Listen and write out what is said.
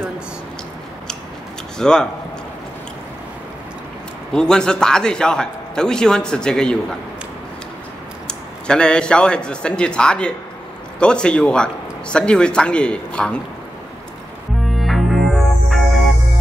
欢吃。是吧？不管是大人小孩，都喜欢吃这个油饭。现在小孩子身体差的，多吃油饭，身体会长得胖。